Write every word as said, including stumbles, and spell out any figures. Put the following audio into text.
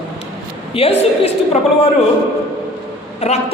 యేసుక్రీస్తు ప్రభుల వారు రక్త.